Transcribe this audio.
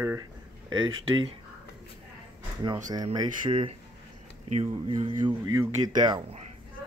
HD. You know what I'm saying? Make sure you get that one.